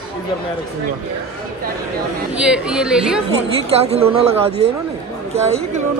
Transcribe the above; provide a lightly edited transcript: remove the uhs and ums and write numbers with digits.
इधर मैं रखूंगा। ये ले लिया फोन? ये क्या खिलौना लगा दिया इन्होंने, क्या है ये खिलौना?